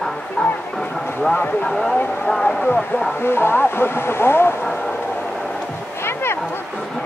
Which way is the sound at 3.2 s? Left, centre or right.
Left.